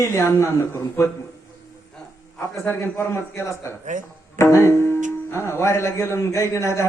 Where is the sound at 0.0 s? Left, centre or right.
Left.